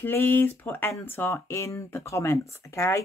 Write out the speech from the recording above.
Please put enter in the comments, okay?